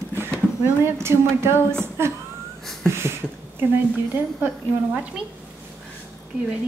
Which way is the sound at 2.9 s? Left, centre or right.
Right.